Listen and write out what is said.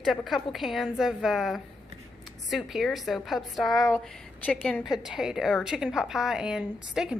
Picked up a couple cans of soup here, so pub style chicken potato or chicken pot pie and steak and